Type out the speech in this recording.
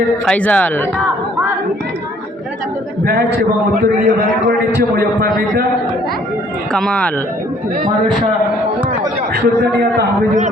Faizal. Batch এবং উত্তরে দিয়ে বরণ করে নিচ্ছে মুজফ্ফর মিদ্যা। কামাল। মাদ্রাসা সুলতানিয়া তাহফিজুল।